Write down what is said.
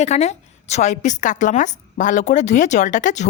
এখানে 6 পিস কাতলা মাছ ভালো করে ধুয়ে জলটাকে।